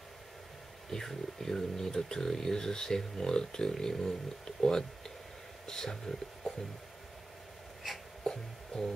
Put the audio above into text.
If you need to use safe mode to remove or disable.